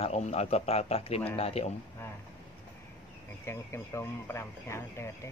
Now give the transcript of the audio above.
អ៊ំឲ្យគាត់ប្រើប្រាស់គ្រីមនឹងដែរទេអ៊ំ? បាទអញ្ចឹងខ្ញុំសូមផ្ដាំផ្ញើទៅទេ។